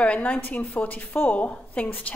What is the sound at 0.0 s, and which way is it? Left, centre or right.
A woman's voice, left.